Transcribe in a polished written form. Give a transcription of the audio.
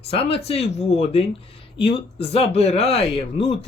Саме цей водень і забирає внутрішній.